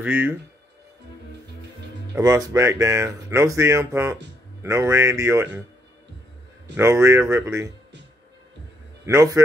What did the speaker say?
Review about SmackDown. No CM Punk, no Randy Orton, no Rhea Ripley, no Phil.